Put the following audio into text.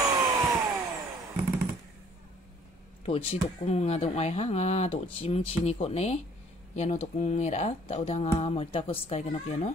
Do·chi dokongade ong·aiha, anga do·chiming chiniko on·e iano dokonge ra·a. Da·ode anga moidako sikaigenok iano.